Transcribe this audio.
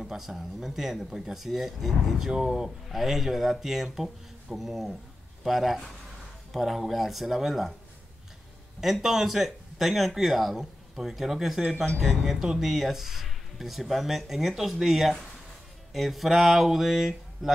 Pasado, ¿me entiendes? Porque así a ellos les da tiempo como para jugársela, ¿verdad? Entonces, tengan cuidado, porque quiero que sepan que en estos días, principalmente en estos días, el fraude, la